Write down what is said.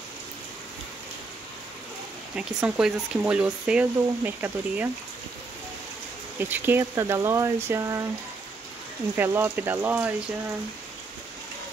Aqui são coisas que molhou cedo, mercadoria. Etiqueta da loja, envelope da loja.